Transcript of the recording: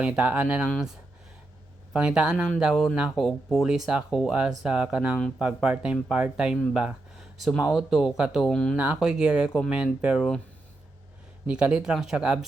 Pangitaan lang daw nako og puli sa akoa sa kanang pag part-time part-time ba. So mao to katong naa ko'y gi-recommend, pero nikalit lang siya.